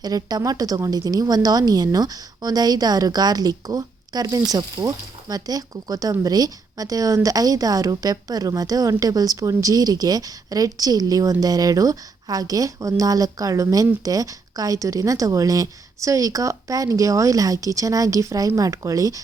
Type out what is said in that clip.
ಎರಡು ಟೊಮಾಟೊ ತೊಗೊಂಡಿದ್ದೀನಿ, ಒಂದು ಆನಿಯನ್ನು, ಒಂದು 5-6 ಗಾರ್ಲಿಕ್ಕು, ಕರ್ಬೇವಿನ ಸೊಪ್ಪು ಮತ್ತು ಕೊತ್ತಂಬರಿ, ಮತ್ತು ಒಂದು 5-6 ಪೆಪ್ಪರು, ಮತ್ತು 1 ಟೇಬಲ್ ಸ್ಪೂನ್ ಜೀರಿಗೆ, ರೆಡ್ ಚಿಲ್ಲಿ ಒಂದೆರಡು, ಹಾಗೆ ಒಂದು 4 ಕಾಳು ಮೆಂತೆ, ಕಾಯಿ ತುರಿನ ತಗೊಳ್ಳಿ. ಸೊ ಈಗ ಪ್ಯಾನ್ಗೆ ಆಯಿಲ್ ಹಾಕಿ ಚೆನ್ನಾಗಿ ಫ್ರೈ ಮಾಡ್ಕೊಳ್ಳಿ.